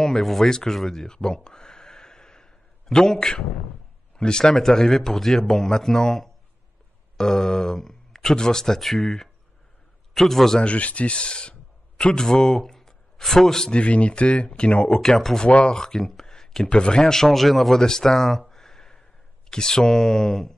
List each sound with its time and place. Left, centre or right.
0.0 s a sound: centre
4.2 s speech: centre
10.6 s a man's voice: left; by 13.7 s centre
13.7 s speech: left
15.0 s speech: centre
16.6 s speech: left
17.1 s speech: centre
18.5 s a sound: centre
19.5 s speech: centre